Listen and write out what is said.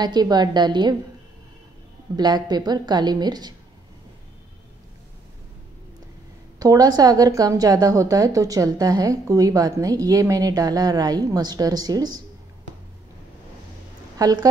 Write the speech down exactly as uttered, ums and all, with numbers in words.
के बाद डालिए ब्लैक पेपर, काली मिर्च। थोड़ा सा अगर कम ज़्यादा होता है तो चलता है, कोई बात नहीं। ये मैंने डाला राई, मस्टर्ड सीड्स। हल्का।